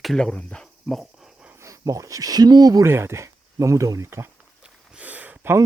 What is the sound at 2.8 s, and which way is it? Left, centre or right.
Speech, right.